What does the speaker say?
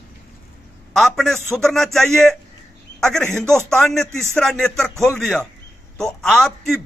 आपने सुधरना चाहिए। अगर हिंदुस्तान ने तीसरा नेत्र खोल दिया तो आपकी।